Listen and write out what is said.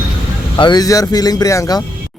How is your feeling, Priyanka?